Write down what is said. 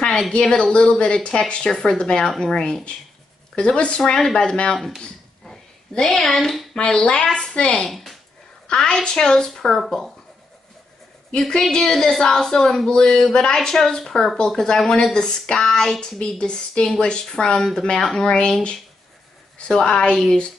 Kind of give it a little bit of texture for the mountain range, because it was surrounded by the mountains. Then, my last thing, I chose purple. You could do this also in blue, but I chose purple because I wanted the sky to be distinguished from the mountain range. So I used